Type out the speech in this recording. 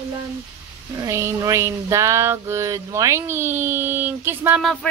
Rain, rain daw. Good morning. Kiss mama first.